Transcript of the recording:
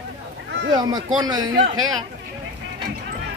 Mà con này như thế à?